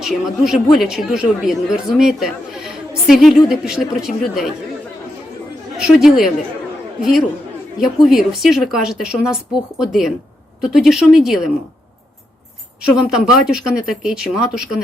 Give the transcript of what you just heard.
Очима. Дуже боляче і дуже обідно. Ви розумієте? В селі люди пішли проти людей. Що ділили? Віру? Яку віру? Всі ж ви кажете, що в нас Бог один. То тоді що ми ділимо? Що вам там батюшка не такий чи матушка не